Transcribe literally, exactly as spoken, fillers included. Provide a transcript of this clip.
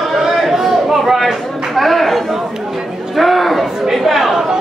Come on, Bryce. Stay balanced.